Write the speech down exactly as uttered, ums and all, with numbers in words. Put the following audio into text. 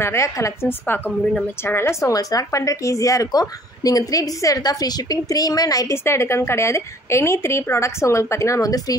நிறையா கலெக்ஷன்ஸ் பார்க்க முடியும் நம்ம சேனலில். ஸோ உங்களுக்கு செலக்ட் பண்ணுறதுக்கு ஈஸியாக இருக்கும். நீங்கள் த்ரீ பீசஸ் எடுத்தால் ஃப்ரீ ஷிப்பிங். த்ரீமே நைட்டிஸ் தான் எடுக்கணும்னு கிடையாது. Any three products உங்களுக்கு பார்த்தீங்கன்னா நம்ம வந்து ஃப்ரீ.